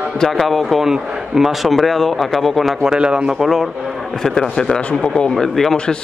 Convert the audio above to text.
Ya acabo con más sombreado, acabo con acuarela dando color, etcétera, etcétera. Es un poco, digamos, es